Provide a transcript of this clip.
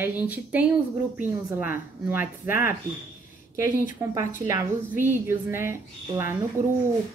A gente tem os grupinhos lá no WhatsApp que a gente compartilhava os vídeos, né, lá no grupo.